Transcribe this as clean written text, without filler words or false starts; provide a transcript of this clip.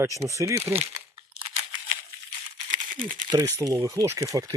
Аміачну селітру. 3 столових ложки фактично.